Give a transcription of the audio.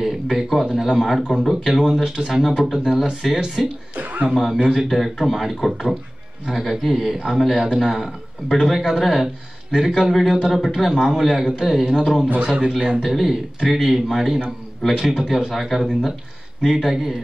ಬೇಕೋ ಅದನ್ನೆಲ್ಲ ಮಾಡಿಕೊಂಡು ಕೆಲವೊಂದಷ್ಟು ಸಣ್ಣ ಪುಟ್ಟದನ್ನೆಲ್ಲ ಸೇರಿಸಿ ನಮ್ಮ ಮ್ಯೂಸಿಕ್ ಡೈರೆಕ್ಟ್ರು ಮಾಡಿಕೊಟ್ರು. ಹಾಗಾಗಿ ಆಮೇಲೆ ಅದನ್ನು ಬಿಡಬೇಕಾದ್ರೆ ಲಿರಿಕಲ್ ವಿಡಿಯೋ ಥರ ಬಿಟ್ಟರೆ ಮಾಮೂಲಿ ಆಗುತ್ತೆ, ಏನಾದರೂ ಒಂದು ಹೊಸದಿರಲಿ ಅಂತೇಳಿ 3D ಮಾಡಿ ನಮ್ಮ ಲಕ್ಷ್ಮೀಪತಿ ಅವ್ರ ಸಹಕಾರದಿಂದ ನೀಟಾಗಿ.